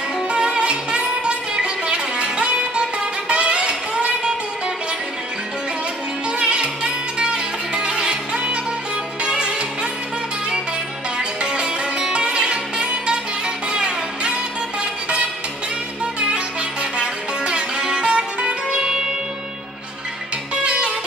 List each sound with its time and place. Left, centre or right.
0.3 s music: right
6.3 s music: right
11.1 s music: centre
16.2 s music: right
20.6 s music: right